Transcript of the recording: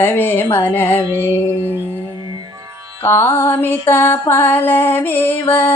ಮನವೇ. ಕಾಮಿತ ಫಲವಿವ.